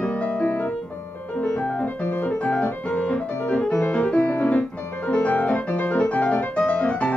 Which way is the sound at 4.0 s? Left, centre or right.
Left.